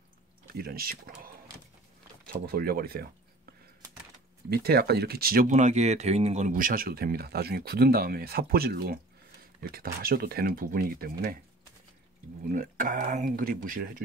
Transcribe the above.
이런 식으로 접어서 올려버리세요. 밑에 약간 이렇게 지저분하게 되어 있는 거는 무시하셔도 됩니다. 나중에 굳은 다음에 사포질로 이렇게 다 하셔도 되는 부분이기 때문에 이 부분을 깡그리 무시를 해주시고.